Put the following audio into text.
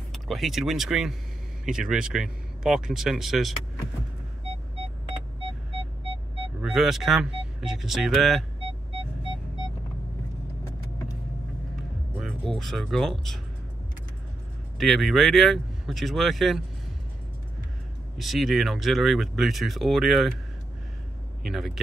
Got heated windscreen, heated rear screen, parking sensors, reverse cam, as you can see there. We've also got DAB radio, which is working. Your CD and auxiliary with Bluetooth audio, your navigation.